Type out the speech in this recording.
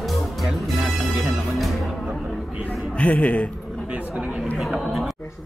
Kaya lang tinatanggihan ako niya ni Dr. Bukini. Hehe. Ilang beses ko nang inimbita ko.